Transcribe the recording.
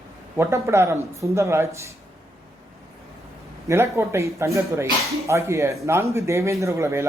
ஒட்டப்பிடாரம் சுந்தர்ராஜ், நிலக்கோட்டை தங்கத்துரை ஆகிய 4 தேவேந்திரகுல.